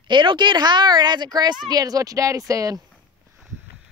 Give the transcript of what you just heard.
It'll get higher. It hasn't crested yet, is what your daddy said.